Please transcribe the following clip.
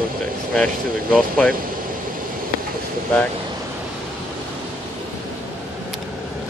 Smashed through the exhaust pipe. Push it back.